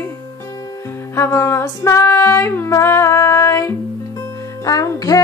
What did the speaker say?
I've lost my mind. I don't care.